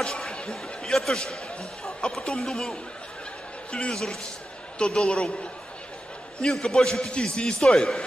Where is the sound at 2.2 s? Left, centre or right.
Centre.